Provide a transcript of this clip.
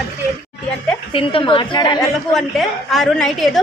అంటే దీంతో మాట్లాడాలి. వెళ్ళకు అంటే ఆ రోజు నైట్ ఏదో.